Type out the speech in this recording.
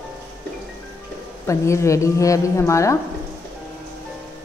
Paneer ready है अभी हमारा।